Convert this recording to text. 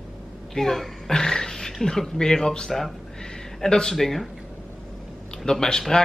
Wie er nog meer op staat. En dat soort dingen. Dat mijn spraak.